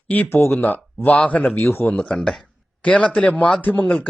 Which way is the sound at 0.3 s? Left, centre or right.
Left.